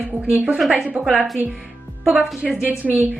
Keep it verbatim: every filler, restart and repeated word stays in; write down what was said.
W kuchni, posprzątajcie po kolacji, pobawcie się z dziećmi.